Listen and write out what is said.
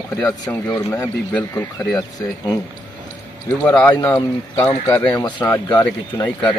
खैरियत से होंगे और मैं भी बिल्कुल खैरियत से हूँ। व्यूअर, आज ना हम काम कर रहे हैं, मसलन आज गारे की चुनाई कर रहे।